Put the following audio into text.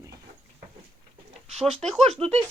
Що ж ти хочеш? Ну ти.